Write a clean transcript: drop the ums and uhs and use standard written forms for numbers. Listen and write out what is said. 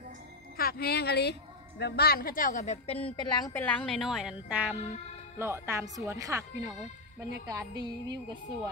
ຄັກແຮງອີ່ຫຼີ ແບບບ້ານເຂົາເຈົ້າກໍແບບເປັນຫຼັງເປັນຫຼັງນ້ອຍໆ ອັນຕາມເລາະຕາມສວນ ຄັກພີ່ນ້ອງເອີຍ ບັນຍາກາດດີ ວິວກໍສວ